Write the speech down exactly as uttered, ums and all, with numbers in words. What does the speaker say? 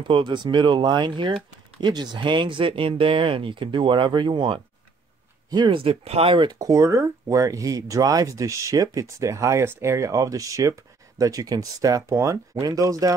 This middle line here, it just hangs it in there and you can do whatever you want. Here is the pirate quarter where he drives the ship. It's the highest area of the ship that you can step on. Windows down.